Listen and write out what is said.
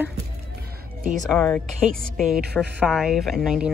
These are Kate Spade for $5.99.